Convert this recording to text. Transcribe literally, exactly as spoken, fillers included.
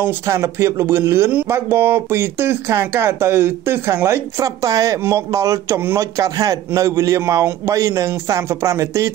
ស្ថានភាពល្បឿនលឿន បើកបរពីទិសខាងកើតទៅទិសខាងលិច ស្រាប់តែមកដល់ចំណុចកើតហេតុនៅវេលាម៉ោងបីនិងសាមសិបប្រាំនាទី។